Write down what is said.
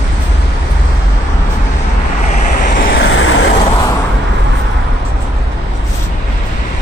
(no speech)